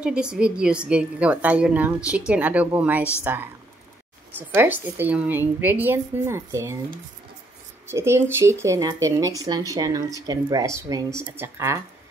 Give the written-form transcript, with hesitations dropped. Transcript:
To this videos, gagawa tayo ng chicken adobo my style. So first, ito yung mga ingredient natin. So ito yung chicken natin. Mix lang siya ng chicken breast wings at saka